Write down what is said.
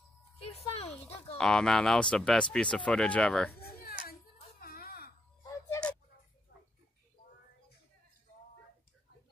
Oh man, that was the best piece of footage ever.